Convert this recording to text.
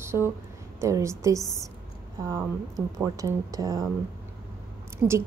Also, there is this important.